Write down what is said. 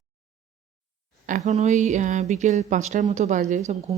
এখন ওই বিকেল 5টার মতো বাজে, সব ঘুম।